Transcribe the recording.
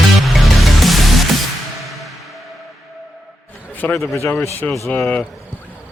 Wczoraj dowiedziałeś się, że